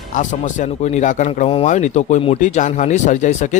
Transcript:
આ સમસ્યાનું કોઈ નિરાકરણ કરવામાં આવે નહીં તો કોઈ મોટી જાનહાનિ સર્જાઈ શકે.